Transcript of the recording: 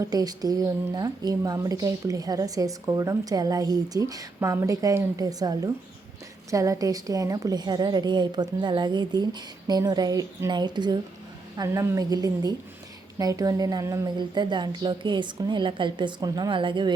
Tasty ఉన్న ఈ మామిడికాయ పులిహోర చేసుకోవడం చాలా ఈజీ. మామిడికాయ ఉంటే చాలు, చాలా టేస్టీ అయిన పులిహోర రెడీ అయిపోతుంది. అలాగే ఇది నేను నైట్ అన్నం మిగిలింది, నైట్ వండిన అన్నం మిగిలితే దాంట్లోకి వేసుకుని ఇలా కలిపేసుకుంటున్నాం. అలాగే.